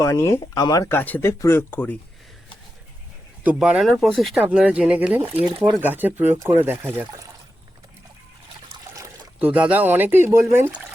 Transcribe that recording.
বানিয়ে আমার গাছেতে প্রয়োগ করি। তো বানানোর প্রসেসটা আপনারা জেনে গেলেন, এরপর গাছে প্রয়োগ করে দেখা যাক। তো দাদা অনেকেই বলবেন